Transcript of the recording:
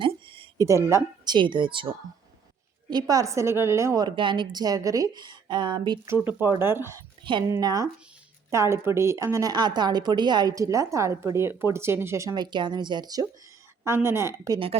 ഇതെല്ലാം ചെയ്തു വെച്ചു. ഈ പാർസലുകളിൽ organic jaggery, beetroot powder, henna, താളിപ്പൊടി, അങ്ങനെ ആ താളിപ്പൊടി ആയിട്ടില്ല, താളിപ്പൊടി പൊടിച്ചതിന് ശേഷം വെക്കാമെന്ന് വിചാരിച്ചു. അങ്ങനെ പിന്നെ.